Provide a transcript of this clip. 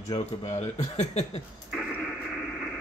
Joke about it.